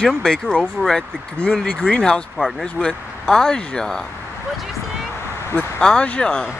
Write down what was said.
Jim Baker over at the Community Greenhouse Partners with Aja. What'd you say? With Aja.